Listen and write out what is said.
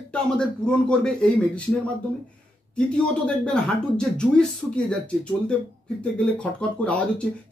আমাদের পূরণ করবে এই মেডিসিনের মাধ্যমে। তৃতীয়ত দেখবেন হাঁটুর যে জুইস শুকিয়ে যাচ্ছে, চলতে ফিরতে গেলে খটখট করে আওয়াজ হচ্ছে,